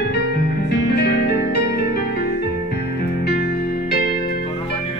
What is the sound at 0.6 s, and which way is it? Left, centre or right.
Music, left.